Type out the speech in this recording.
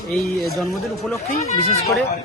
এই জন্মদিন উপলক্ষেই বিশেষ করে।